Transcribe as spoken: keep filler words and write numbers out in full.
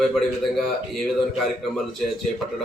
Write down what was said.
ఉపయోగపడే విధంగా ఏ విధమైన కార్యక్రమాలు చే చేపట్టడం.